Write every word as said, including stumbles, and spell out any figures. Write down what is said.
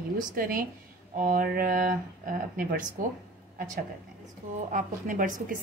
Use करें और अपने बड्स को अच्छा कर दें। इसको आप अपने बड्स को किस।